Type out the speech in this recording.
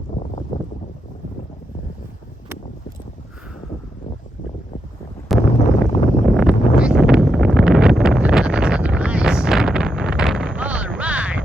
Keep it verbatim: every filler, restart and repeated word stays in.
Okay. Ganda ng sunrise. Alright.